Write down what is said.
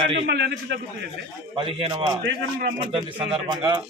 15వ వర్ధంతి సందర్భంగా.